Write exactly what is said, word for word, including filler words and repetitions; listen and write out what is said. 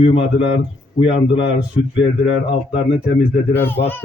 Uyumadılar, uyandılar, süt verdiler, altlarını temizlediler, baktılar.